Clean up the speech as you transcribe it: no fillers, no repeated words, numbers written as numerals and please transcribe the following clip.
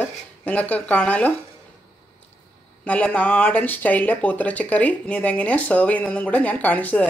നിങ്ങൾക്ക് കാണാലോ, നല്ല നാടൻ സ്റ്റൈലിലെ പോത്തിറച്ചിക്കറി. ഇനി ഇതെങ്ങനെയാണ് സെർവ് ചെയ്യുന്നതെന്നും കൂടെ ഞാൻ കാണിച്ചു തരാം.